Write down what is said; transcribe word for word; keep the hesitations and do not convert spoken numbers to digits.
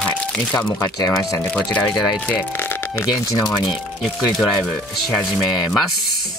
はい、みかんも買っちゃいましたんで、こちらをいただいて、現地の方にゆっくりドライブし始めます。